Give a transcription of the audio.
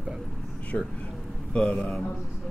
Sure. But.